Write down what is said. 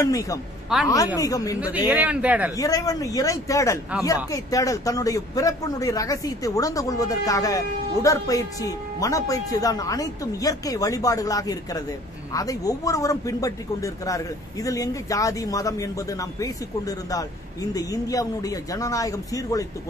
ஆன்மீகம். ஆன்மீகம் என்பது இறைவன் தேடல், இறைவன் இறை தேடல், இயற்கை தேடல், தன்னுடைய பிறப்பினுடைய ரகசியத்தை உணர்ந்து கொள்வதற்காக உடற்பயிற்சி, மனப்பயிற்சி தான் அனைத்தும் இயற்கை வழிபாடுகளாக இருக்கிறது. அதை ஒவ்வொருவரும் பின்பற்றி கொண்டிருக்கிறார்கள். இதில் எங்கு ஜாதி மதம் என்பது நாம் பேசிக் கொண்டிருந்தால் இந்த இந்தியாவினுடைய ஜனநாயகம் சீர்குலைத்துக்.